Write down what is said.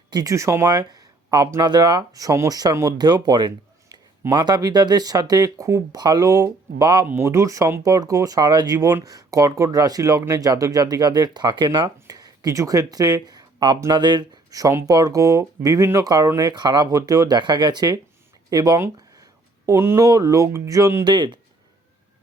কিছু সময় আপনারা সমস্যার মধ্যেও পড়েন। মাতা পিতাদের সাথে খুব ভালো বা মধুর সম্পর্ক সারা জীবন কর্কট রাশি লগ্নের জাতক জাতিকাদের থাকে না। কিছু ক্ষেত্রে আপনাদের সম্পর্ক বিভিন্ন কারণে খারাপ হতেও দেখা গেছে এবং অন্য লোকজনদের।